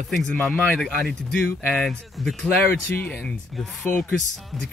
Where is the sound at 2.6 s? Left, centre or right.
Left.